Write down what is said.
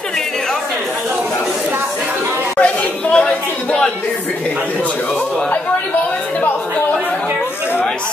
Already vomited once. I've already vomited about 4 times.